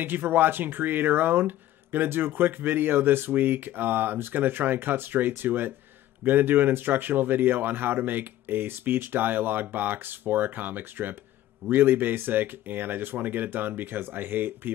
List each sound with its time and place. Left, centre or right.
0.0 s speech: right